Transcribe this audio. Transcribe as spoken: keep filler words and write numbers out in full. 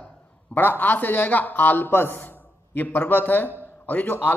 बड़ा आ से जाएगा आल्पस, ये पर्वत है, और ये जो आल